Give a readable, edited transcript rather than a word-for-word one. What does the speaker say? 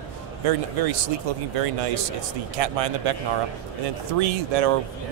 Very, very sleek looking, very nice. It's the Katmai and the Backnara. And then three that are